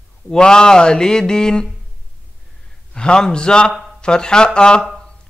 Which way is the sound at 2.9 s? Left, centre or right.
Centre.